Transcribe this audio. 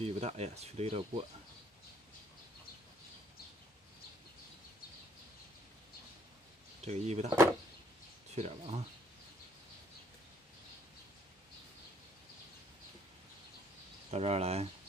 意义不大，哎呀，去的有点过。这个意义不大，去点吧啊。到这儿来。